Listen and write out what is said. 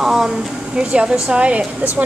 Here's the other side. This one